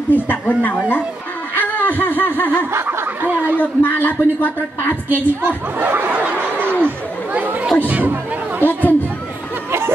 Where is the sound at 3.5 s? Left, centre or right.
Left.